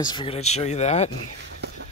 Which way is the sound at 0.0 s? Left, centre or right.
Centre.